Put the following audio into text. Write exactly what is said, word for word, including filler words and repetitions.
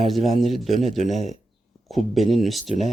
Merdivenleri döne döne kubbenin üstüne.